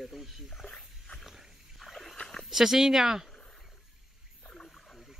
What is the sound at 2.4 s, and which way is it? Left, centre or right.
Speech, centre.